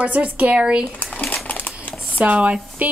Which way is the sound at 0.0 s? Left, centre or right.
Right.